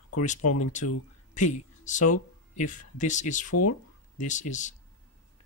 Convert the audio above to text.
corresponding to P. So if this is 4, this is